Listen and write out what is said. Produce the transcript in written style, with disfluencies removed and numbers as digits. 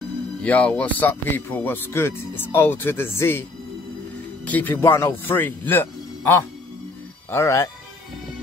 Yo, what's up, people? What's good? It's O to the Z. Keep it 103. Look, alright.